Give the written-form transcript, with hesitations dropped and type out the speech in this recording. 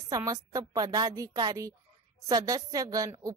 समस्त पदाधिकारी सदस्यगण.